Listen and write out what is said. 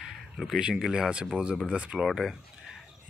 Location के लिहाज से बहुत ज़बरदस्त प्लॉट है।